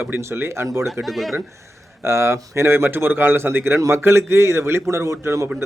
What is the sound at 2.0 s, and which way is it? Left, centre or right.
A man's voice, right.